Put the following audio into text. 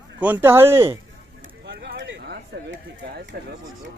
कोणत्या हळ्ळी? सगळं ठीक आहे, सगळं बोलतो.